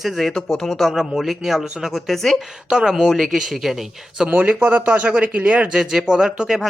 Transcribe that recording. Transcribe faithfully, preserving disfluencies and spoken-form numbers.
যেহেতু প্রথমত আমরা মৌলিক নিয়ে আলোচনা করতেছি, তো আমরা মৌলিকই শিখে নেই। সো মৌলিক পদার্থ আশা করি ক্লিয়ার, যে যে পদার্থকে।